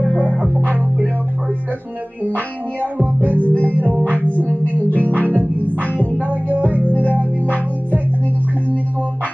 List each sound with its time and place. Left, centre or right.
0.2 s music: right
2.2 s music: right
4.2 s music: left
4.9 s music: right